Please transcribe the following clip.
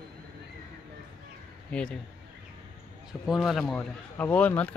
ये देखो सुकून वाला माहौल है। अब वो हिम्मत।